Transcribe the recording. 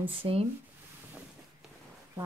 Seam.